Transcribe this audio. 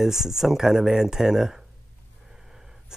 It's some kind of antenna.